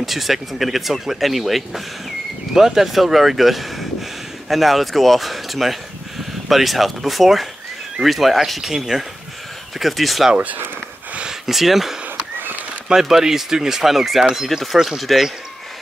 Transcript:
In 2 seconds I'm gonna get soaking wet anyway. But that felt very good. And now let's go off to my buddy's house. But before, the reason why I actually came here, because of these flowers. You see them? My buddy is doing his final exams. He did the first one today.